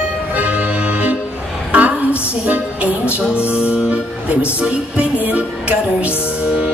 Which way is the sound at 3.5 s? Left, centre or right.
Right.